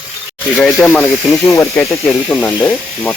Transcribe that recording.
ఇకైతే మనకి finishing work అయితే జరుగుతుందండి.